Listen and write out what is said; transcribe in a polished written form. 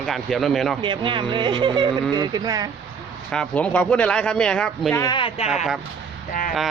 การเขียวเนาะแม่เนาะ แบบงามเลย มันเกิดขึ้นมา ครับผม ขอบคุณหลายๆ ครับแม่ครับ มื้อนี้ จ้า จ้า ครับ ครับ จ้า